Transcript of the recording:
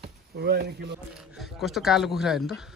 कस्तो कालो कुखुरा हेर्नु त।